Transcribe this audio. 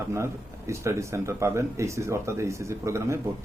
আপনার study centre পাবেন HSC, অর্থাৎ এইচএসসি প্রোগ্রামে ভর্তি।